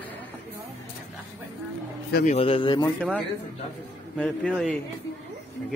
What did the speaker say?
Sí, amigos, desde Montemar me despido y aquí.